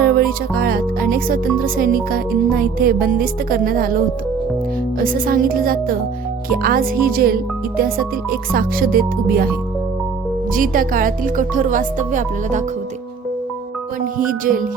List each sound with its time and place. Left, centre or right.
0.0 s music: right
8.5 s music: right
10.5 s music: right
14.3 s music: right